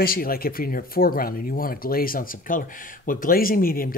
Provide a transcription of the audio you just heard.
Especially like if you're in your foreground and you want to glaze on some color. What glazing medium